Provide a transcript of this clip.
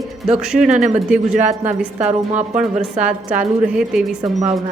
દક્ષિણ અને મધ્ય ગુજરાતના વિસ્તારોમાં પણ વરસાદ ચાલુ રહે તેવી સંભાવના.